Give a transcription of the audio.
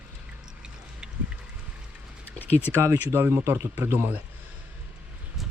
Такий цікавий, чудовий мотор тут придумали.